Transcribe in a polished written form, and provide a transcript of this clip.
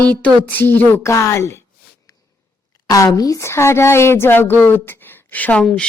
তো চিরকাল। আমি ছাড়া এ জগৎ সংসার।